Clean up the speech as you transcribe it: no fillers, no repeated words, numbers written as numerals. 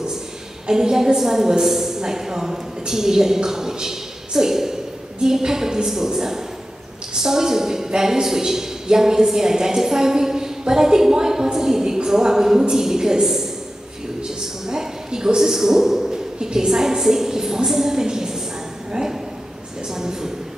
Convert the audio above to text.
And the youngest one was like a teenager in college. So the impact of these books, stories with values which young readers can identify with, but I think more importantly, they grow up with Muthy because, if you just go back, he goes to school, he plays hide and seek, he falls in love and he has a son, right? So that's wonderful.